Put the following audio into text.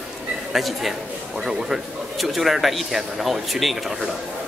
来几天？我说就在这儿待一天呢，然后我就去另一个城市了。